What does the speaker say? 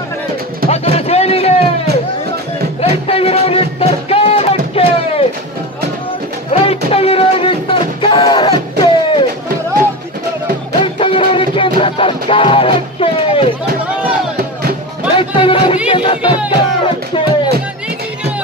ಹಸಿರು ಸೇನೆಗೆ, ರೈತ ವಿರೋಧಿ ಸರ್ಕಾರಕ್ಕೆ, ರೈತ ವಿರೋಧಿ ಸರ್ಕಾರಕ್ಕೆ, ರೈತ ವಿರೋಧಿ ಕೇಂದ್ರ ಸರ್ಕಾರಕ್ಕೆ, ರೈತ ವಿರೋಧಿ ಕೇಂದ್ರ ಸರ್ಕಾರಕ್ಕೆ.